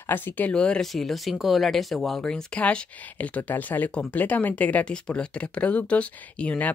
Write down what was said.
Así que luego de recibir los $5 de Walgreens Cash, el total sale completamente gratis por los tres productos y una